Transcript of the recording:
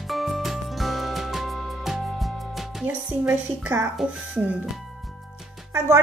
E assim vai ficar o fundo. Agora,